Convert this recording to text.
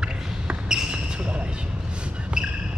出来去。